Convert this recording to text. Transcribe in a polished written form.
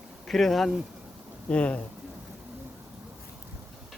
그러한, 예.